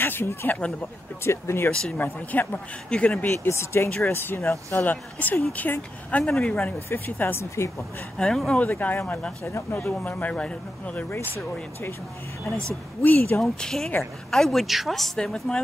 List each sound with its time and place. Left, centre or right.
0.0 s speech: left
1.7 s speech: centre
2.0 s speech: left
3.4 s speech: left; by 6.7 s centre
6.9 s speech: left
8.2 s speech: centre
8.5 s speech: left
9.5 s speech: left
10.0 s speech: left
13.0 s speech: left
13.4 s speech: centre